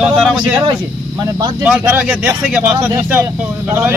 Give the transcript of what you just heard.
তারা কইছে, মানে বাঘ যে তারা গিয়ে দেখছে গিয়া বাঘটা জিনিসটা।